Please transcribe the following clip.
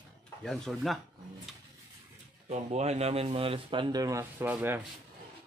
Yan, solve na. Ito ang buhay namin mga responder, mga kaswabe.